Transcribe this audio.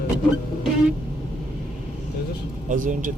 Nedir? Az önce.